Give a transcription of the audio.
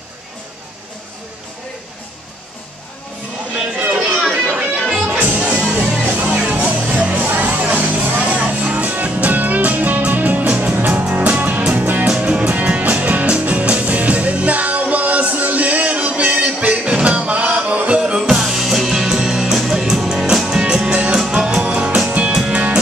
When I was a little bitty baby, my mama would rock me in that morning.